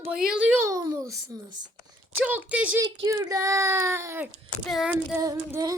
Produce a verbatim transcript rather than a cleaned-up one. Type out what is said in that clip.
Bayılıyor olmalısınız. Çok teşekkürler. Benden.